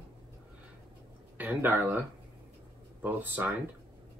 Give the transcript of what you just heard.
And Darla, both signed.